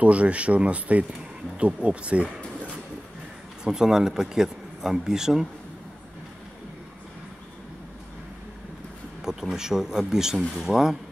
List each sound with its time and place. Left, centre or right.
0.0 s speech: right
3.6 s speech: centre
9.2 s speech: centre